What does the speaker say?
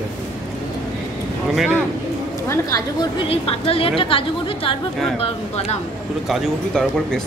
মানে কাজু বরফির এই পাতলা লেয়ারটা কাজু বরফি, তারপর পুরো বাদাম, পুরো কাজু বরফি, তার উপর।